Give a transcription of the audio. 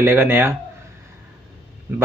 मिलेगा नया।